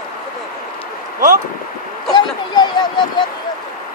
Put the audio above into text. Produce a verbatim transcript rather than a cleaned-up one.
어? 여기 여기 여기 여기 여기.